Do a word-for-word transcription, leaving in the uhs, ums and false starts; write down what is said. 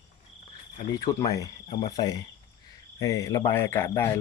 อันนี้ชุดใหม่เอามาใส่ ให้ระบายอากาศได้